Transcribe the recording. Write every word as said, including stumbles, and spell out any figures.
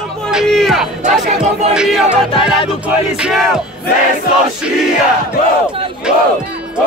Cacofonia, faz cacofonia, batalha do Coliseu. Vem só os cria. Oh, oh.